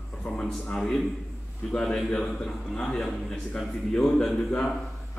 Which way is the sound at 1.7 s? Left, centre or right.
Centre.